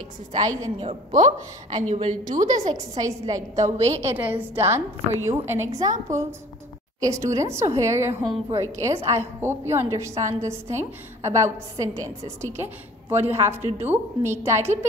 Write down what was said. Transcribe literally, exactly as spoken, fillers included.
Exercise in your book, and you will do this exercise like the way it is done for you in examples. Okay students, so here your homework is. I hope you understand this thing about sentences. Okay, what you have to do, make title.